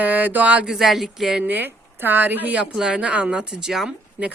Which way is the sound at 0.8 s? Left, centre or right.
Centre.